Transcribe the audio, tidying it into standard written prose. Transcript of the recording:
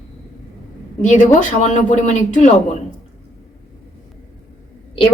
দিয়ে দেবো সামান্য পরিমাণ একটু লবণ।